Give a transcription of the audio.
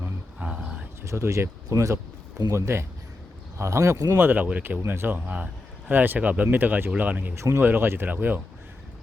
아, 저도 이제 보면서 본 건데, 항상 궁금하더라고요. 이렇게 보면서 사다리차가 몇 미터까지 올라가는 게 종류가 여러 가지더라고요.